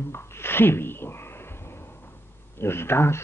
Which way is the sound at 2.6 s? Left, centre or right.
Left.